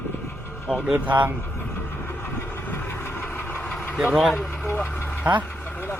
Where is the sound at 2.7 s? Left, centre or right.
Left.